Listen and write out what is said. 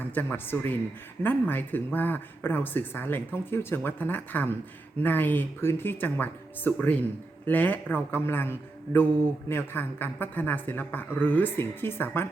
จังหวัดสุรินทร์นั่นหมายถึงว่าเราศึกษาแหล่งท่องเที่ยวเชิงวัฒนธรรม ในพื้นที่จังหวัดสุรินทร์และเรากำลังดูแนวทางการพัฒนาศิลปะหรือสิ่งที่สามารถ